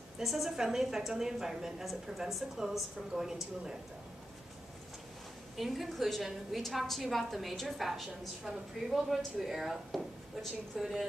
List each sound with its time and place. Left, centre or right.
0.2 s a woman's voice: centre
5.6 s a woman's voice: centre